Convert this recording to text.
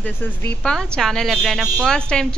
This is Deepa. Channel ఎవరైనా first time.